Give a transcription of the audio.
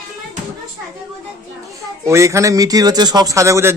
ওই এখানে মিঠির হচ্ছে সব সাজাগোজার।